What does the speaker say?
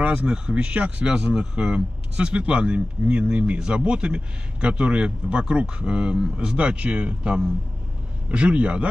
Разных вещах, связанных со Светланиными заботами, которые вокруг сдачи там жилья, да.